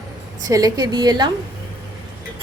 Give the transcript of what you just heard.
ছেলেকে দিয়ে এলাম।